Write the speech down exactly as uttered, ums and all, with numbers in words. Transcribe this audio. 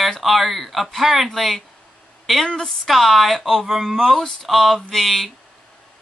Are apparently in the sky over most of the